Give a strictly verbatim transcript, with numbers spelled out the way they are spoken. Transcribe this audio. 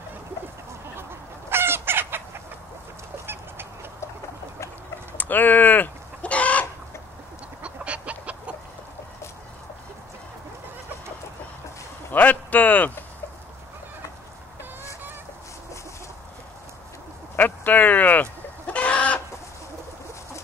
Uh, that, uh, that there, uh.